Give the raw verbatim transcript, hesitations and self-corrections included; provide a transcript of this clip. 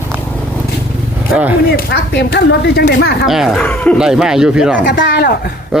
เออ มื้อนี้พักเต็มขั้นรถได้จังได้มาครับ อ่าได้มาอยู่พี่น้อง กระตาแล้ว เอ